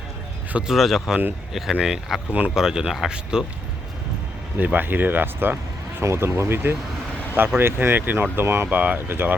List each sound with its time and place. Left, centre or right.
0.7 s speech: centre
1.7 s speech: centre
4.5 s speech: right
8.6 s speech: right